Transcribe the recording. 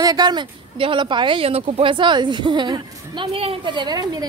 Carmen, Dios lo pague, yo no ocupo eso. No, mire, gente, de veras, mire.